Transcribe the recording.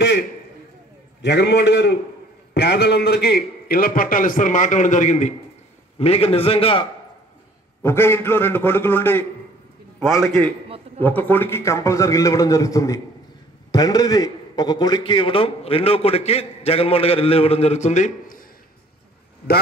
జగన్మోహన్ గారు పేదలందరికీ ఇళ్ల పట్టాలు ఇస్తారు మాట ఇవ్వడం జరిగింది. మీకు నిజంగా ఒకే ఇంట్లో రెండు కొడుకులుండి వాళ్ళకి ఒక కొడుక్కి కంపల్సరీ ఇల్లు ఇవ్వడం జరుగుతుంది. తండ్రిది ఒక కొడుక్కి ఇవ్వడం, రెండో కొడుక్కి జగన్మోహన్ గారు ఇల్లు ఇవ్వడం జరుగుతుంది.